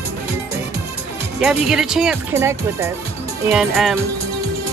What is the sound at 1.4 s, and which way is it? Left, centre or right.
Speech, centre.